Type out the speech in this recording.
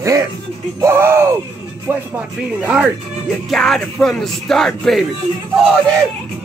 Hips. Woohoo! What's my beating heart? You got it from the start, baby. Oh, yeah.